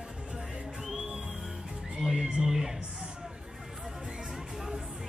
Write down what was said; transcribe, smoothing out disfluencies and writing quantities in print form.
Oh yes, oh yes.